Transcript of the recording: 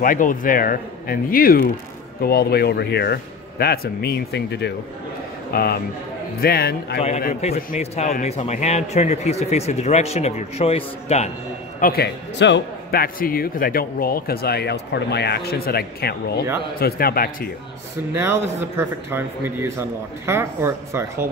I go there, and you go all the way over here. That's a mean thing to do. Then I can replace a maze tile, the maze on my hand, turn your piece to face in the direction of your choice. Done. Okay, so back to you, because I don't roll, because that was part of my actions that I can't roll. Yeah. So it's now back to you. So now this is a perfect time for me to use Unlocked Hat, or sorry,